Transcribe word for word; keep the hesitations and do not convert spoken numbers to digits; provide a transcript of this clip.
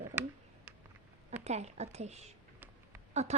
Atel, ateş. Atar.